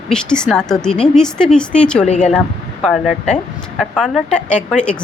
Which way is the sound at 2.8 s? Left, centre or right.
Centre.